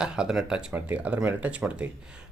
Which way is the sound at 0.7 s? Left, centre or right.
Right.